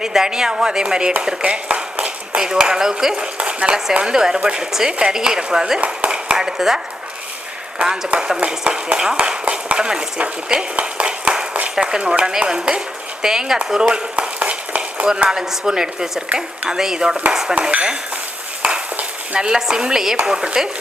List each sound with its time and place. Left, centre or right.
0.0 s speech: centre
5.8 s speech: right
14.3 s a sound: right
15.0 s speech: centre
17.5 s speech: right